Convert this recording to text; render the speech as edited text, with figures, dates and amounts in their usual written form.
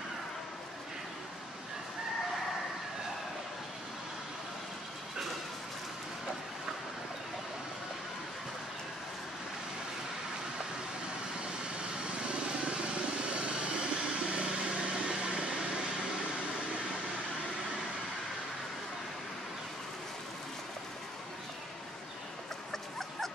(no speech)